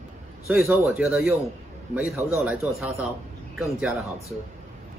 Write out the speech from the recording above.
所以说，我觉得用梅头肉来做叉烧更加的好吃。